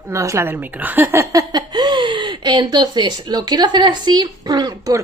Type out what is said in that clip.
No es la del micro. Entonces, lo quiero hacer así.